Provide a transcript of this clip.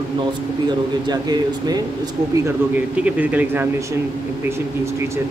नोस्कोपी करोगे, जाके उसमें स्कोपी कर दोगे, ठीक है। Physical examination, patient की हिस्ट्री।